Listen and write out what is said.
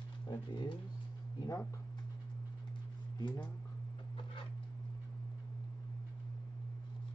That is Enoch. Enoch.